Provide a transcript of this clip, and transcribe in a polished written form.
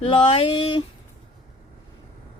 ร้อย